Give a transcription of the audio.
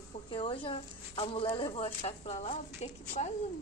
Porque hoje a mulher levou a chave pra lá, porque que quase.